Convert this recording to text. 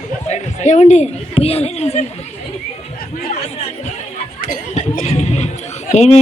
ఏమండి పోయాలి. ఏమి?